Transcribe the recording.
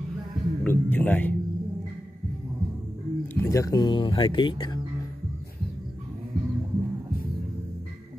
Được chừng này. Chắc 2 kg.